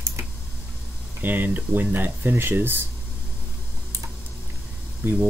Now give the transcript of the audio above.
And when that finishes, we will